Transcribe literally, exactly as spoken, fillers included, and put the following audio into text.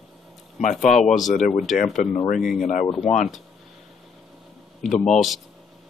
My thought was that it would dampen the ringing and I would want the most.